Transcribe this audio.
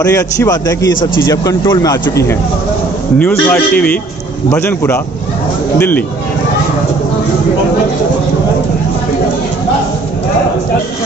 और ये अच्छी बात है कि ये सब चीज़ें अब कंट्रोल में आ चुकी हैं। News Bharat TV, Bhajanpura, Delhi.